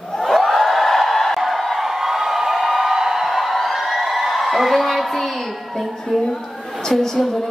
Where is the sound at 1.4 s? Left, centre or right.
Centre.